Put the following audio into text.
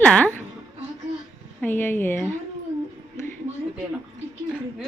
ಇಲ್ಲ, ಅಯ್ಯಯ್ಯೇ.